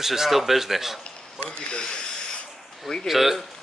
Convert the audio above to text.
Is still business. No, monkey business. We do. So.